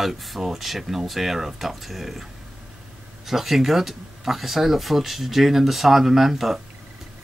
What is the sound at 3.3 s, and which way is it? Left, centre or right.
Speech, centre.